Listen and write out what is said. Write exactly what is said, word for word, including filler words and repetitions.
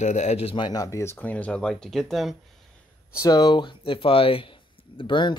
Uh, the edges might not be as clean as I'd like to get them. So if I burn